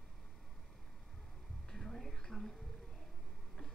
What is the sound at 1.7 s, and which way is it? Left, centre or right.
Music, centre.